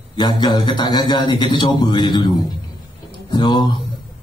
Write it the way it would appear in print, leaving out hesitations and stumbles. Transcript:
Gagal ke tak gagal ni, kita cuba je dulu. So.